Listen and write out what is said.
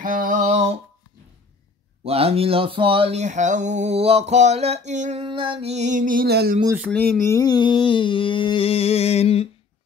وعمل صالحا وقال إنني من المسلمين.